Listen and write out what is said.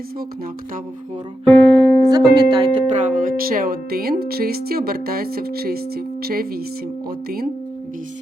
Звук на октаву вгору. Запам'ятайте правило: Ч1 чисті обертаються в чисті, Ч8 1, 8.